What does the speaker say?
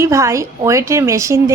ভাই ওয়েটের মেশিন।